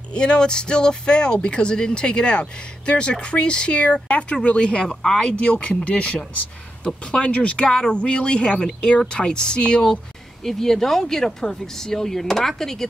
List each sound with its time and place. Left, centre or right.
0.1 s speech: centre